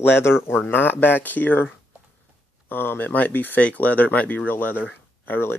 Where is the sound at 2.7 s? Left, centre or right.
Left.